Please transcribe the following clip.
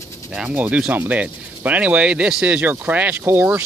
Now, I'm going to do something with that. But anyway, this is your crash course.